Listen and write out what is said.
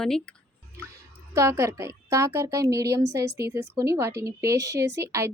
కాకరకాయ medium size తీసేసుకొని వాటిని పేస్ట్ చేసి 5.